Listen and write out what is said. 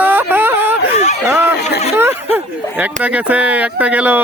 একটা গেছে, একটা গেল।